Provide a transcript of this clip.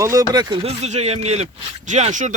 Balığı bırakın, hızlıca yemleyelim. Cihan şurada.